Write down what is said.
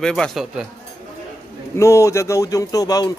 Bebas tok te. No, jaga ujung tu baun.